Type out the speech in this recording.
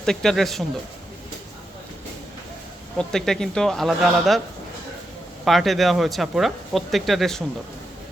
প্রত্যেকটা ড্রেস সুন্দর, প্রত্যেকটা কিন্তু আলাদা আলাদা পার্টে দেওয়া হয়েছে আপুরা, প্রত্যেকটা ড্রেস সুন্দর।